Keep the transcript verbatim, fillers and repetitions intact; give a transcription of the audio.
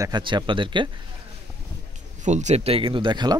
দেখাচ্ছি আপনাদেরকে, ফুল সেটটাই কিন্তু দেখালাম।